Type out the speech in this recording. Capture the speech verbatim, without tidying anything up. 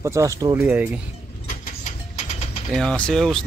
पचास ट्रॉली आएगी यहाँ से उस।